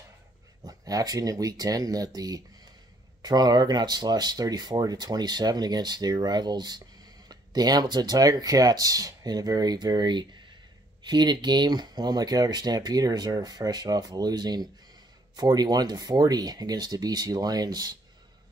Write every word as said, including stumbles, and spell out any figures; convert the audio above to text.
Action in Week ten that the Toronto Argonauts lost thirty-four to twenty-seven against their rivals, the Hamilton Tiger Cats, in a very, very heated game. While my Calgary Stampeders are fresh off of losing forty-one to forty against the B C Lions.